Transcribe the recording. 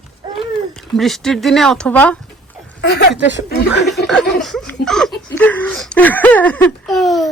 বৃষ্টির দিনে অথবা শীতের।